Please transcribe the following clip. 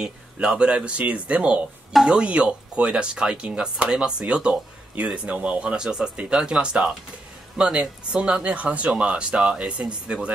ラブライブシリーズでもいよいよ声出し解禁がされますよというですね、お話をさせていただきました。まあね、そんなね、話をした、先日でござい